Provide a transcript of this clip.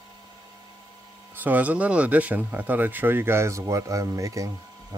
So as a little addition, I thought I'd show you guys what I'm making.